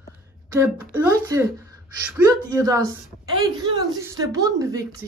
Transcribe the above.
Leute, spürt ihr das? Ey, Grivan, siehst du, der Boden bewegt sich.